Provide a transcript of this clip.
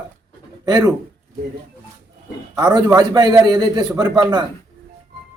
పేరు ఆ రోజు వాజ్పేయి గారు ఏదైతే సుపరిపాలన.